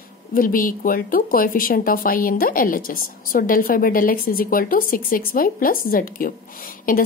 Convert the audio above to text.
will be equal to coefficient of I in the LHS. So del phi by del x is equal to 6xy plus z cube. In the